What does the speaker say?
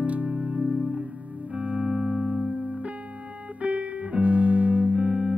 (no speech)